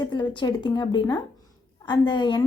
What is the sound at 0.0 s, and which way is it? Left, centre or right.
A woman's voice, centre.